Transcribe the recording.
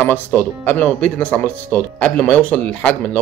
عماله تصطاده، قبل ما تبيض الناس عماله تصطاده، قبل ما يوصل للحجم اللي.